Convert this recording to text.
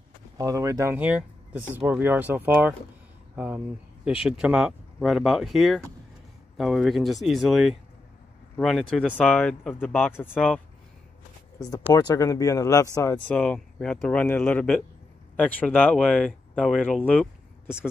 All the way down here, this is where we are so far. It should come out right about here. That way we can just easily run it to the side of the box itself, because the ports are going to be on the left side, so we have to run it a little bit extra that way. That way it'll loop, just because.